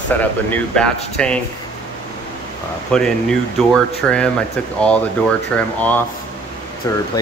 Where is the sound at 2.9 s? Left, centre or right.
Centre.